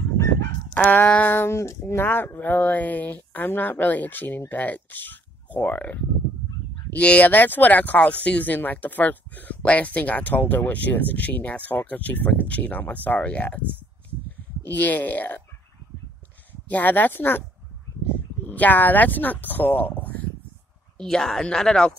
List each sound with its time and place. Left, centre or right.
0.9 s speech: left
16.6 s speech: left
18.5 s speech: left
21.0 s a woman's voice: centre